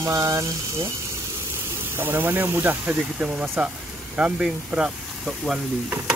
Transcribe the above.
Ya. Kat mana-mana mudah saja kita memasak kambing perap Tok Wan Lee.